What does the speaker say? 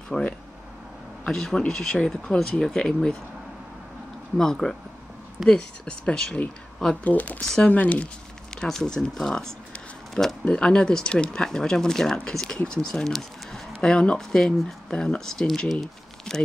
For it. I just want you to show you the quality you're getting with Margreth. This especially, I've bought so many tassels in the past, but I know there's two in the pack there. I don't want to get out because it keeps them so nice. They are not thin, they are not stingy. They